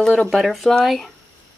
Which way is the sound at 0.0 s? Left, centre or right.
Centre.